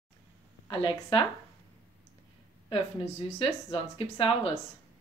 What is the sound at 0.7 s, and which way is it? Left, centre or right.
Speech, centre.